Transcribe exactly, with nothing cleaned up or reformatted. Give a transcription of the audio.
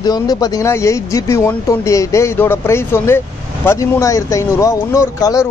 இது வந்து பார்த்தீங்கன்னா eight G B one twenty eight. இதோட ப்ரைஸ் வந்து பதிமூணாயிரத்து ஐநூறுரூவா. இன்னொரு கலர்.